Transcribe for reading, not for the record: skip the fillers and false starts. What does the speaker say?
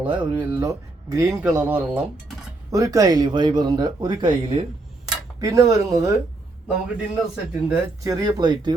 ഒരു yellow green colour ഒരെണ്ണം, ഒരു കയ്യിൽ ഫൈബറിന്റെ ഒരു കയ്യിൽ. പിന്നെ വരുന്നത് നമുക്ക് ഡിന്നർ സെറ്റിന്റെ ചെറിയ പ്ലേറ്റ്.